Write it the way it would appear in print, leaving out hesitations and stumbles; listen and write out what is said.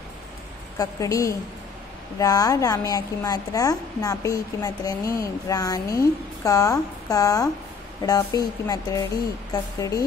ककड़ी। रा, रा में आ की मात्रा, ना पे ई की मात्रा नी, रानी। का, ड़ पे ई की मात्रा ड़ी, ककड़ी।